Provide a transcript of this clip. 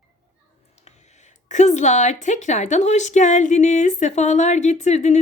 Kızlar tekrardan hoş geldiniz. Sefalar getirdiniz.